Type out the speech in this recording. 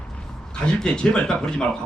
가실 때 제발 딱 버리지 말고.